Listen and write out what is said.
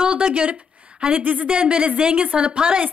Yolda görüp hani diziden böyle zengin sana para.